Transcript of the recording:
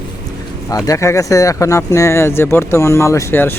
আর দেখা গেছে এখন আপনি যে বর্তমান মালয়েশিয়ার